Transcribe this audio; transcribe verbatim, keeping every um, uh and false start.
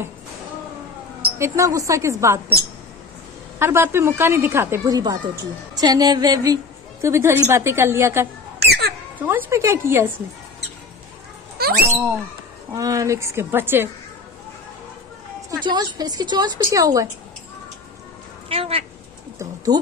इतना गुस्सा किस बात पे? हर बात पे मुक्का नहीं दिखाते, बुरी बात होती है। चने बेबी तू भी थोड़ी बातें कर लिया कर। चोंच पे क्या किया इसने? हाँ, इसके बच्चे, इसकी चोंच पे, इसकी चोंच पे क्या हुआ है? तो धूप।